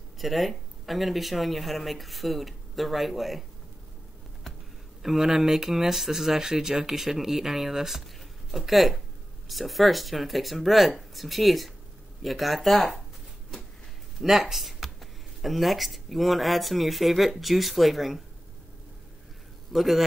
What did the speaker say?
Today, I'm going to be showing you how to make food the right way. And when I'm making this, this is actually a joke, you shouldn't eat any of this. Okay, so first you want to take some bread, some cheese. You got that. Next, you want to add some of your favorite juice flavoring. Look at that.